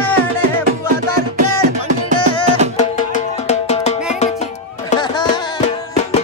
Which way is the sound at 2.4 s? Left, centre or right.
Right.